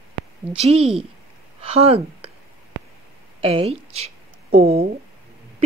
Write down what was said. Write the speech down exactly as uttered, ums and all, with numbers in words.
G, hug. H O.